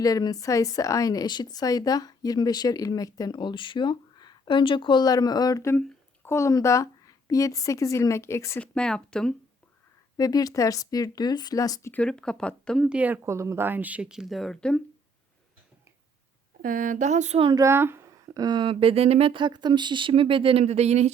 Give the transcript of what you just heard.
Sayısı aynı, eşit sayıda 25'er ilmekten oluşuyor. Önce kollarımı ördüm. Kolumda bir 7-8 ilmek eksiltme yaptım ve bir ters bir düz lastik örüp kapattım. Diğer kolumu da aynı şekilde ördüm. Daha sonra bedenime taktım şişimi. Bedenimde de yine hiç